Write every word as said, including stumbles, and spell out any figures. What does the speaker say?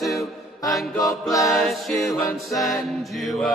And God bless you and send you a